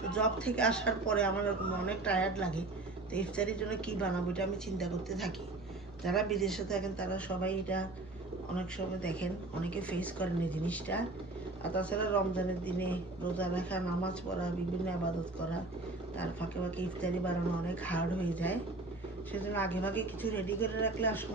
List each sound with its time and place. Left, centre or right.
0.1 s a woman's voice: centre
16.2 s a woman's voice: centre